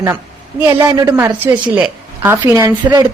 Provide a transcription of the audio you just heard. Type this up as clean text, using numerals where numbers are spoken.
നീ എല്ലാം എന്നോട് മറച്ചു വെച്ചില്ലേ? ആ ഫിനാൻസറെ.